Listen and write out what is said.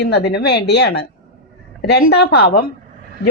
ചെയ്യുന്നതിനും വേണ്ടിയാണ്. രണ്ടാം ഭാവം.